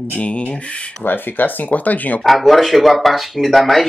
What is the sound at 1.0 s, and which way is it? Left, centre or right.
Speech, left.